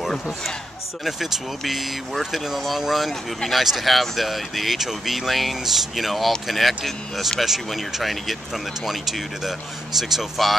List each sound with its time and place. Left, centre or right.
1.0 s speech: centre